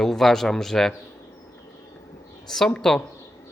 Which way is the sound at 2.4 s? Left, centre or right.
Centre.